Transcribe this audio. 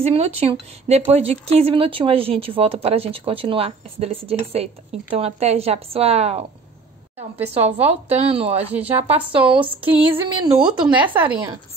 Minutinhos. Depois de 15 minutinhos a gente volta para a gente continuar essa delícia de receita. Então até já, pessoal! Então, pessoal, voltando, ó, a gente já passou os 15 minutos, né, Sarinha?